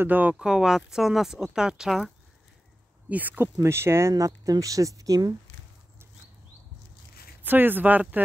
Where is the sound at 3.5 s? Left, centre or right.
Right.